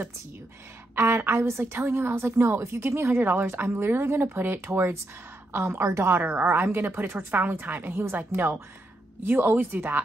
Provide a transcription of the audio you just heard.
Up to you. And I was like telling him, I was like, no, if you give me $100, I'm literally going to put it towards our daughter, or I'm going to put it towards family time. And he was like, no, you always do that.